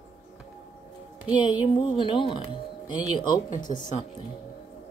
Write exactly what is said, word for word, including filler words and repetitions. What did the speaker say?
Yeah, you're moving on and you're open to something.